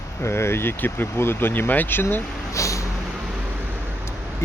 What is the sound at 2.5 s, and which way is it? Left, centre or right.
Vehicle, left.